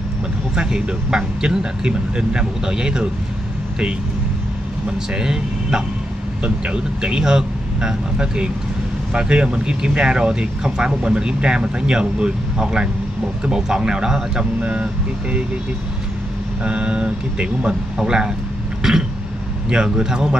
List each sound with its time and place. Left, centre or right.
0.6 s speech: centre
5.1 s speech: centre
14.6 s speech: right
16.6 s speech: right
18.8 s cough: centre
19.7 s speech: centre